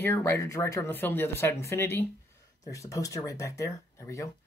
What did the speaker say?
Here, writer-director on the film The Other Side of Infinity. There's the poster right back there. There we go.